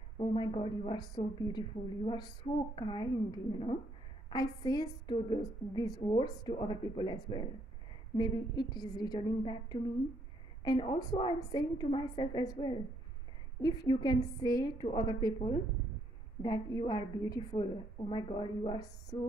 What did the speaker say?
Oh my God, you are so beautiful, you are so kind. I say to these words to other people as well. Maybe it is returning back to me. And also I'm saying to myself as well, if you can say to other people that you are beautiful, oh my God, you are so